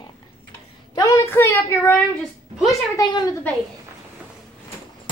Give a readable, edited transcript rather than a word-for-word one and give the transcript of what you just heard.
Don't want to clean up your room, just push everything under the bed.